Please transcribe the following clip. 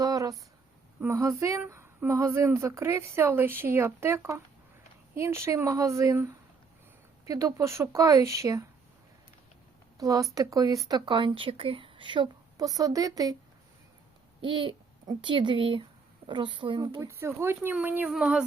Зараз магазин. Магазин закрився, але ще є аптека, інший магазин. Піду пошукаю ще пластикові стаканчики, щоб посадити і ті дві рослинки. Мабуть, сьогодні мені в магазин.